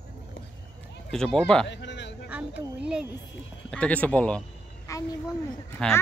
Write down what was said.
কিছু বলবা? আমি তো ভুলে গেছি। একটা কিছু বলো। আমি বলবো। হ্যাঁ।